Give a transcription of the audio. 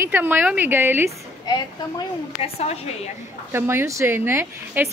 Tem tamanho, amiga, eles? É tamanho 1, que é só G. Tamanho G, né? Esse